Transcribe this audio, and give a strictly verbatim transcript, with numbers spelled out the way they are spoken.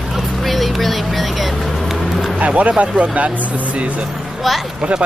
It's really, really, really good. And what about romance this season? What? What about